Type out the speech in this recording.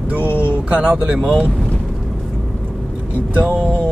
Do canal do Alemão. Então,